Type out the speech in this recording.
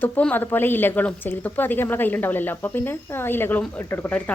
തുപ്പും അതുപോലെ ഇലകളും, ചകിരിത്തുപ്പ് അധികം നമ്മളെ കയ്യിലുണ്ടാവില്ലല്ലോ, അപ്പോൾ പിന്നെ ഇലകളും ഇട്ടെടുക്കട്ടെ. ഒരു.